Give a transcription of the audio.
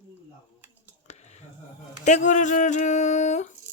떼구르르르.